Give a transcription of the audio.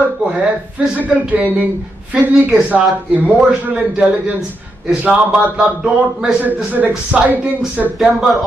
को है physical training फिदवी के साथ emotional intelligence, Islamabad Club. Don't miss it. This is an exciting September.